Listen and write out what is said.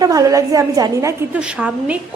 ভালো লাগছে আমি জানি না, কিন্তু সামনে।